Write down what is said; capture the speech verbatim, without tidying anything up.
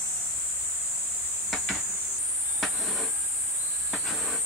(no speech)